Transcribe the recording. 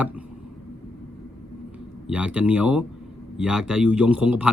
อยากจะเหนียว อยากจะอยู่ยงคงกระพัน